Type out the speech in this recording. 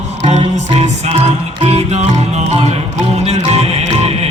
온 세상이던 널 보낼래.